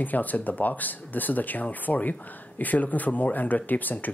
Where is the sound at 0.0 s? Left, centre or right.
Left.